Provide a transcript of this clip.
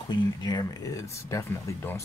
Queen Jam is definitely doing